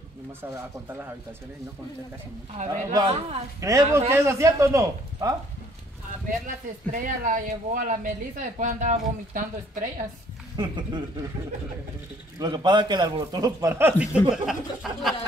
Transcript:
Nomás a contar las habitaciones y no conté casi mucho. A ver, ¿Creemos que es cierto o no? ¿Ah? A ver las estrellas la llevó a la Melissa, después andaba vomitando estrellas. Lo que pasa es que le alborotó los parásitos.